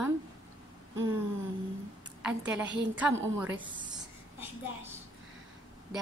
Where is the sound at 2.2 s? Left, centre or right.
Centre.